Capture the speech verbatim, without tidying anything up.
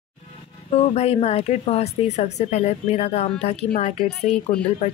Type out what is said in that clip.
तो भाई मार्केट पहुंचते ही सबसे पहले मेरा काम था कि हाँ ठीक है, कितने का ये मार्केट से ही कुंडल एक दिया?